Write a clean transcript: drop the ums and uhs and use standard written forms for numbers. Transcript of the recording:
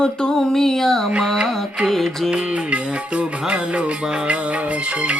তুমি আমাকে যে এত ভালোবাসো?